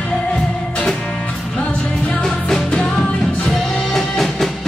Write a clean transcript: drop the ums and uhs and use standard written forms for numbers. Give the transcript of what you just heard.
Marzenia spełniają się.